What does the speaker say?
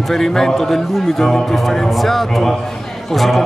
Conferimento dell'umido e l'indifferenziato, così come